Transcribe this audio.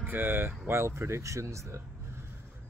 Wild predictions that